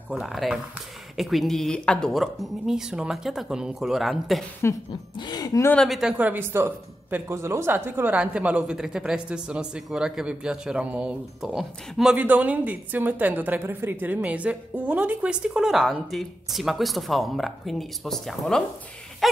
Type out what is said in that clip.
Spettacolare e quindi adoro. Mi sono macchiata con un colorante. Non avete ancora visto per cosa l'ho usato il colorante, ma lo vedrete presto e sono sicura che vi piacerà molto. Ma vi do un indizio mettendo tra i preferiti del mese uno di questi coloranti. Sì, ma questo fa ombra, quindi spostiamolo.